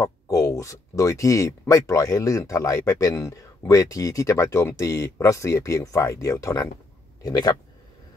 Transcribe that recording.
Goals โดยที่ไม่ปล่อยให้ลื่นไถลไปเป็นเวทีที่จะมาโจมตีรัสเซียเพียงฝ่ายเดียวเท่านั้น เห็นไหมครับ